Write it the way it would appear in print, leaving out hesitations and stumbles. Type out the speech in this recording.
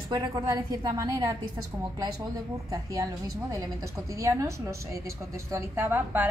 Nos puede recordar en cierta manera artistas como Claes Oldenburg, que hacían lo mismo de elementos cotidianos, los descontextualizaba para